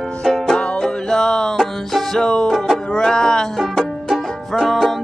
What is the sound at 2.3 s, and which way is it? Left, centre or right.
Music, centre.